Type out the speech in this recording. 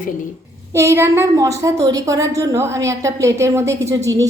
ফেলি। এই রান্নার মশলা তৈরি করার জন্য আমি একটা প্লেটের মধ্যে কিছু জিনিস